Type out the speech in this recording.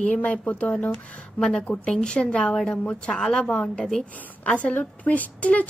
ఏమైపోతానో మనకు టెన్షన్ రావడము చాలా బాగుంటుంది. అసలు ట్విస్టులు.